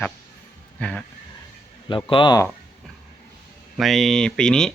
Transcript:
ครับ นะฮะ แล้วก็ ในปีนี้